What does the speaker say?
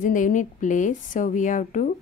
In the unit place, so we have to